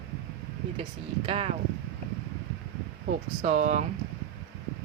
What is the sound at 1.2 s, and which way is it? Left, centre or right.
Speech, right.